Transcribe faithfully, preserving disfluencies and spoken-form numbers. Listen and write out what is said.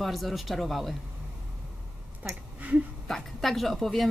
Bardzo rozczarowały. Tak. Tak, także opowiemy.